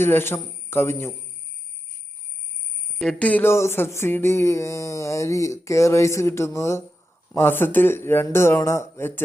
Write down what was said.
ലക്ഷം കവിഞ്ഞു. 8 kilo subsidy അരി K rice കിട്ടുന്നത് മാസത്തിൽ 2 തവണ.